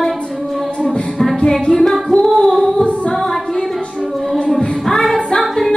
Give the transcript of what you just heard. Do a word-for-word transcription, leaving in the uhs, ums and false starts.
Do. I can't keep my cool, so I keep it true. I got something.